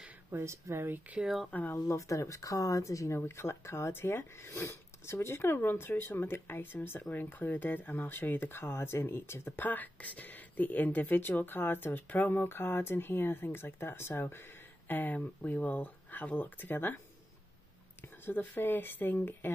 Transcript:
Was very cool, and I loved that it was cards. As you know, we collect cards here. So we're just going to run through some of the items that were included, and I'll show you the cards in each of the packs, the individual cards. There was promo cards in here, things like that. So we will have a look together. So the first thing